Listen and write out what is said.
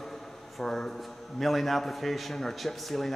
For milling application or chip sealing.